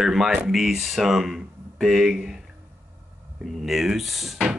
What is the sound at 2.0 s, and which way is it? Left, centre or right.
Speech, centre.